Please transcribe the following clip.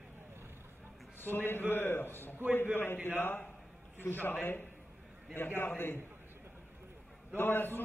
Son éleveur, son co-éleveur était là, M. Charlet, les regardait. Dans la